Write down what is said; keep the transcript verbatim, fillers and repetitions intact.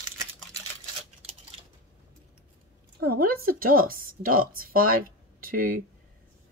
Oh, what is the dots? Dots. Five, two,